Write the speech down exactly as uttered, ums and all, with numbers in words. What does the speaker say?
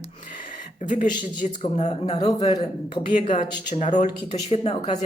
Wybierz się z dzieckiem na, na rower, pobiegać czy na rolki. To świetna okazja.